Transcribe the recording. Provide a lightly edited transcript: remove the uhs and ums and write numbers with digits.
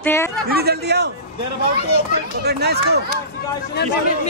दीदी जल्दी आओ, पकड़ना इसको।